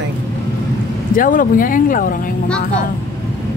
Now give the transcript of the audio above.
Jauh lah punya Eng lah, orang yang mahal.